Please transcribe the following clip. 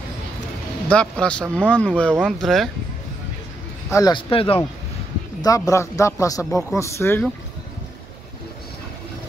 Da Praça Manuel André, aliás, perdão, da Praça Bom Conselho.